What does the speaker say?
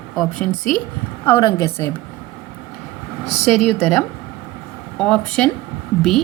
Option C Aurangzeb. ശരിയുത്തരം option B.